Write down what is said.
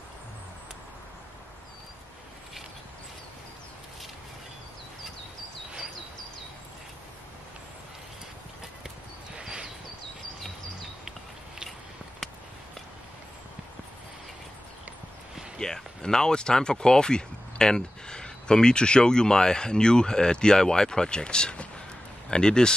Yeah, and now it's time for coffee and for me to show you my new DIY projects. And it is